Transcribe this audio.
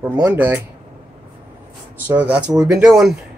For Monday. So that's what we've been doing.